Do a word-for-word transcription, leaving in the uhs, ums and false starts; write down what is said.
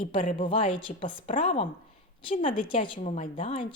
І, перебуваючи по справам чи на дитячому майданчику,